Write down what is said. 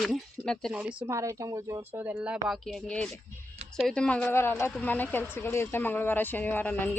ಮತ್ತು ನೋಡಿ, ಸುಮಾರು ಐಟಮ್ಗಳು ಜೋಡಿಸೋದೆಲ್ಲ ಬಾಕಿ ಹಂಗೆ ಇದೆ. ಸೊ ಇದು ಮಂಗಳವಾರ ಅಲ್ಲ, ತುಂಬಾ ಕೆಲಸಗಳು ಇರುತ್ತೆ ಮಂಗಳವಾರ, ಶನಿವಾರ ನನಗೆ.